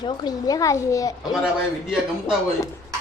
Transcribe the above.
છોકરી દેખાય છે. અમારા ભાઈ વિડીયો ગમતા હોય.